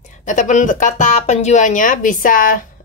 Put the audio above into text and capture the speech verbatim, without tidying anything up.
Nah, teman, kata penjualnya bisa.